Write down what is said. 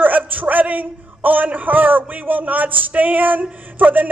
Of treading on her. We will not stand for the